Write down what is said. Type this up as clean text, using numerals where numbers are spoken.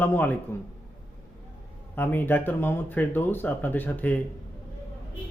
আসসালামু আলাইকুম। আমি ডাক্তার মোহাম্মদ ফেরদৌস আপনাদের সাথে।